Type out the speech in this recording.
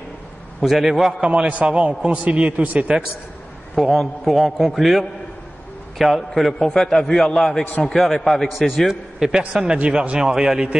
Vous allez voir comment les savants ont concilié tous ces textes pour en conclure que le prophète a vu Allah avec son cœur et pas avec ses yeux, et personne n'a divergé en réalité.